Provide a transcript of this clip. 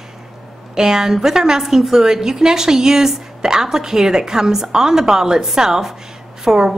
And with our masking fluid, you can actually use the applicator that comes on the bottle itself for